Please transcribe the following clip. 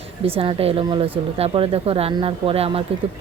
বিছানাটা এলোমেলো ছিল। তারপরে দেখো রান্নার পরে আমার কিন্তু